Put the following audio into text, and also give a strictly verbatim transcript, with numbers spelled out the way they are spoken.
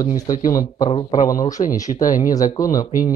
Административном правонарушении считаю незаконным и.